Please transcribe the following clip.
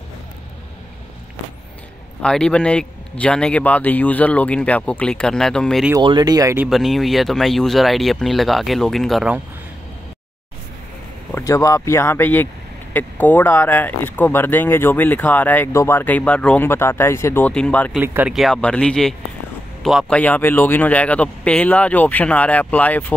ID बने जाने के बाद यूज़र लॉगिन पे आपको क्लिक करना है। तो मेरी ऑलरेडी आईडी बनी हुई है तो मैं यूज़र आईडी अपनी लगा के लॉगिन कर रहा हूँ। और जब आप यहाँ पे ये एक कोड आ रहा है इसको भर देंगे, जो भी लिखा आ रहा है, एक दो बार कई बार रॉन्ग बताता है, इसे 2-3 बार क्लिक करके आप भर लीजिए तो आपका यहाँ पे लॉगिन हो जाएगा। तो पहला जो ऑप्शन आ रहा है अप्लाई फॉर।